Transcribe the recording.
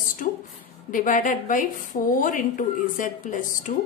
2 divided by 4 into z plus 2.